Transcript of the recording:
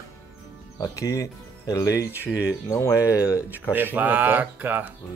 Aqui é leite, não é de caixinha, de vaca. Tá?